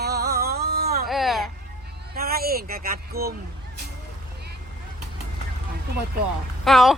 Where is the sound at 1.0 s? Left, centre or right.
Centre.